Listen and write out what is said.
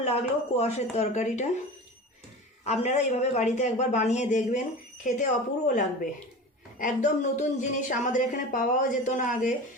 লাগলো কোয়াশের তরকারিটা। আপনারা এইভাবে বাড়িতে একবার বানিয়ে দেখবেন, খেতে অপূর্ব লাগবে। একদম নতুন জিনিস, আমাদের এখানে পাওয়াও যেত না আগে।